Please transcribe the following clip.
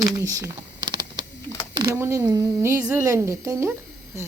ইংলিশে। এটা মনে নিউজিল্যান্ডের, তাই না? হ্যাঁ।